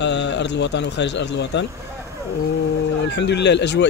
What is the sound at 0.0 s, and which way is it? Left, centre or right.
Speech, left.